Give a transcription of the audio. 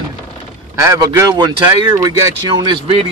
Have a good one, Tater. We got you on this video.